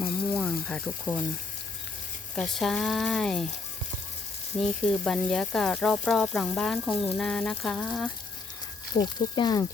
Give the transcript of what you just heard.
มะม่วงค่ะทุกคน กระชาย นี่คือบรรยากาศรอบๆหลังบ้านของหนูนานะคะ ปลูกทุกอย่าง